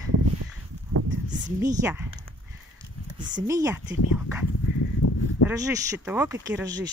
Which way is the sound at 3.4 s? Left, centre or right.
Centre.